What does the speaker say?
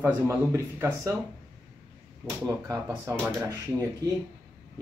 Fazer uma lubrificação. Vou passar uma graxinha aqui.